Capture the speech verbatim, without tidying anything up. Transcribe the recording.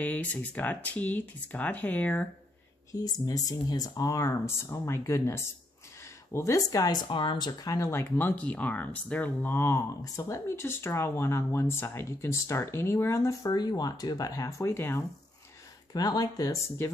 He's got teeth, he's got hair. He's missing his arms. Oh my goodness. Well, this guy's arms are kind of like monkey arms. They're long. So let me just draw one on one side. You can start anywhere on the fur you want to, about halfway down. Come out like this, give